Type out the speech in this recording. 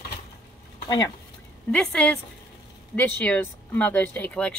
Right here. This is this year's Mother's Day collection.